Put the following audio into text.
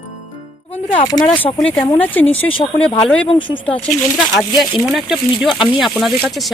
বন্ধুরা, আপনারা সকলে কেমন আছেন? নিশ্চয়ই সকলে ভালো এবং সুস্থ আছেন। বন্ধুরা, আজকে এমন একটা ভিডিও আমি আপনাদের কাছে